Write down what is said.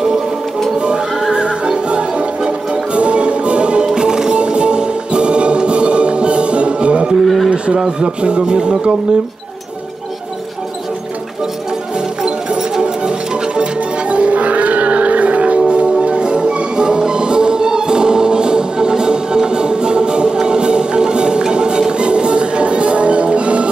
Gratulujemy jeszcze raz zaprzęgom jednokonnym.